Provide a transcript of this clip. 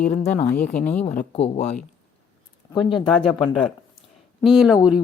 இருந்த நாயகனை வரக்கோவாய். கொஞ்சம் தாஜா பண்ணுறார். நீல உருவி.